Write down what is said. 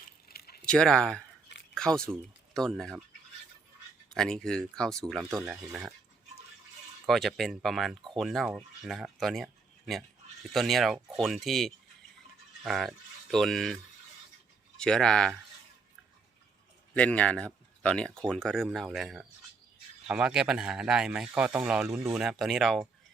เชื้อราเข้าสู่ต้นนะครับ อันนี้คือเข้าสู่ลำต้นแล้วเห็นไหมฮะ ก็จะเป็นประมาณโคนเน่านะฮะตอนนี้เนี่ยคือต้นนี้เราโคนที่ โดน เชื้อรา เล่นงานนะครับ ตอนนี้โคนก็เริ่มเน่าแล้วนะฮะ ถามว่าแก้ปัญหาได้ไหมก็ต้องรอลุ้นดูนะครับ ตอนนี้เรา